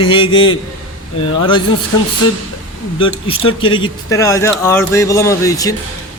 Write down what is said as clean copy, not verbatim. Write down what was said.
HD aracın sıkıntısı 3-4 kere gittikleri halde arızayı bulamadığı için.